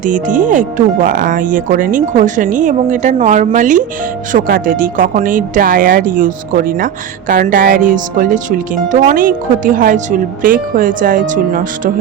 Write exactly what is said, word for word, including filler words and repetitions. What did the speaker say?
দিয়ে দিয়ে একটু ইয়ে করে নিই, ঘষে নিই এবং এটা নর্মালি শোকাতে দিই। কখনোই ড্রায়ার ইউজ করি না, কারণ ড্রায়ার ইউজ করলে চুল কিন্তু অনেক ক্ষতি হয়, চুল ব্রেক হয়ে যায়, চুল নষ্ট হয়ে।